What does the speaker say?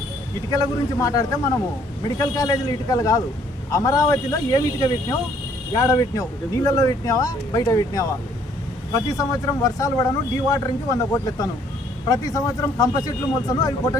ఇటుకల గురించి మాట్లాడితే మనము మెడికల్ కాలేజీలో ఇటుకలు కాదు, అమరావతిలో ఏమి ఇటుక పెట్టినావు, ఏడ పెట్టినావు, నీళ్ళల్లో పెట్టినావా, బయట పెట్టినావా? ప్రతి సంవత్సరం వర్షాలు పడను, డీవాటరింగ్కి 100 కోట్లు ఎత్తాను. ప్రతి సంవత్సరం కంప చెట్లు మొలసను, అవి కొట్ట.